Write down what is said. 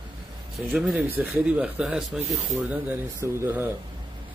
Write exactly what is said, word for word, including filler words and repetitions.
اینجا می نویسه خیلی وقتا هست من که خوردن در این סעודה ها.